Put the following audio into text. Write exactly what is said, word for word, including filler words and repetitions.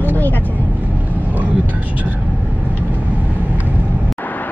쌍둥이 같이 생겼어. 어, 여기 있다, 주차장.